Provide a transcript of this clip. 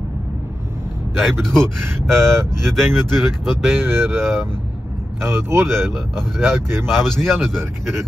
Ja, ik bedoel, je denkt natuurlijk, wat ben je weer aan het oordelen over de uitkering, maar hij was niet aan het werk.